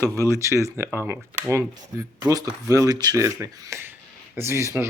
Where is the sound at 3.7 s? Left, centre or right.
Right.